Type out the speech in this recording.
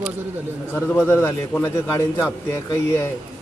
कर्जबाजारी झाले, कोणाच्या गाड्यांचे हप्ते आहे, काही आहे.